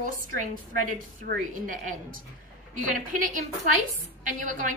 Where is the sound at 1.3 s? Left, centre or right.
Right.